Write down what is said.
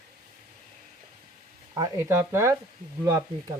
আর এটা আপনার গোলাপি কালার।